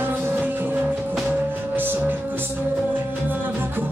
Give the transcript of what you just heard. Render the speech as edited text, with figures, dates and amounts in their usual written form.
Formicolano il cuore e so che questo amore.